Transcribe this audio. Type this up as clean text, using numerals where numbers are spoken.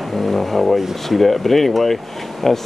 I don't know how well you can see that, but anyway, that's